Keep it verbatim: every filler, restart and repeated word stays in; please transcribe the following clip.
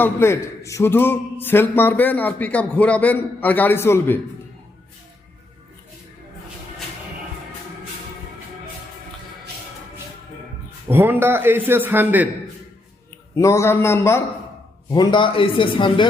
Plate, শুধু self মারবেন আর pick up ঘোরাবেন আর গাড়ি চলবে। হোন্ডা H S hundred, নওগাঁর number, Honda H S hundred.